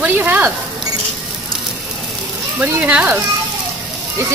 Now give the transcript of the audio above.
What do you have? What do you have? Is